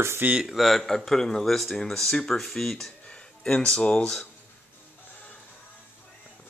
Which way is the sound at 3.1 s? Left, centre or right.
Centre.